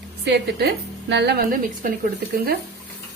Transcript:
சேர்த்துட்டு நல்லா வந்து மிக்ஸ் பண்ணி கொடுத்துக்குங்க.